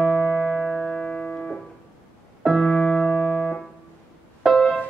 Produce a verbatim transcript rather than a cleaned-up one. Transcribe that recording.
(no speech)